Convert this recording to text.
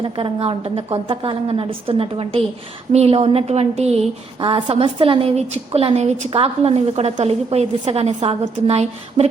ప్రయోజనకరంగా ఉంటుంది. కొంతకాలంగా నడుస్తున్నటువంటి మీలో ఉన్నటువంటి సమస్యలు అనేవి, చిక్కులు అనేవి, చికాకులు అనేవి కూడా తొలగిపోయే దిశగానే సాగుతున్నాయి. మరి.